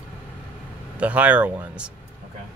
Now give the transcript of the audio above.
The higher ones. Okay.